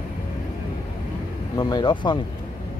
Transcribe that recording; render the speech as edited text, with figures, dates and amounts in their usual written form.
Maar made of funny.